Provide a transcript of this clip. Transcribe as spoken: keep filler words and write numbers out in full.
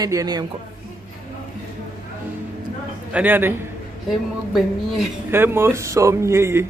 Deɛ ne yɛnkɔ. Ɛne ade. Hemo gbemie. Hemo sɔ mie ye.